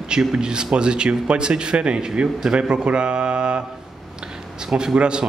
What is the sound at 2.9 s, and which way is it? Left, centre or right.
Mantra, right.